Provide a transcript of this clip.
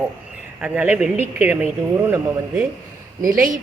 அதனால் வெள்ளிக்கிழமை தோறும் நம்ம வந்து நிலை.